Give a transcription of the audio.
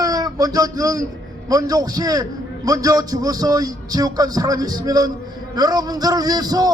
먼저 혹시 먼저 죽어서 지옥 간 사람이 있으면 여러분들을 위해서.